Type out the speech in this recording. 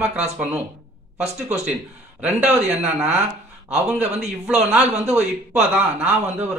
Cross பண்ணும்? First question. ரெண்டாவது என்னன்னா, அவங்க வந்து இவ்வளோ நாள் வந்து இப்போதான் நான் வந்து ஒரு